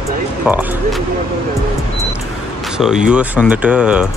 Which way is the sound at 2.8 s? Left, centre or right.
Centre.